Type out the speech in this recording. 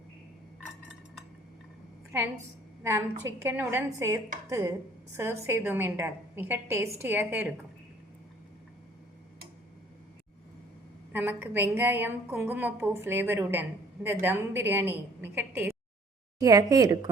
Friends, நாம் சிக்கனுடன் சேர்த்து serve செய்தோம் என்றால் மிக டேஸ்டியாக இருக்கும். நமக்கு வெங்காயம் குங்குமப்பூ ஃப்ளேவருடன் இந்த தம் பிரியாணி மிக டேஸ்டியாக இருக்கும்.